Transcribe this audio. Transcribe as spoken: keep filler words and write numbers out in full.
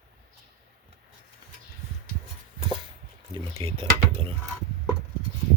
Hindi makita pag ano.